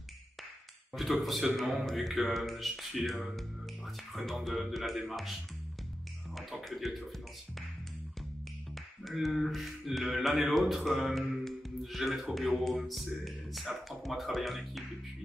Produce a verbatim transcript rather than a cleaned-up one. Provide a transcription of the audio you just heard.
Plutôt cautionnement, vu que je suis euh, partie prenante de, de la démarche en tant que directeur financier. L'un et l'autre, euh, j'aime être au bureau, c'est important pour moi de travailler en équipe et puis.